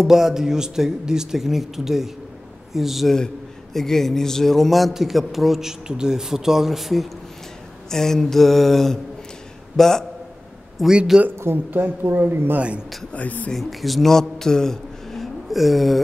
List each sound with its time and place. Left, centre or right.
0.0 s a man's voice: centre
3.7 s a man's voice: centre
7.9 s a sound: centre
10.8 s a man's voice: centre
11.3 s speech: right
12.5 s a man's voice: right
13.1 s speech: left
13.5 s a man's voice: centre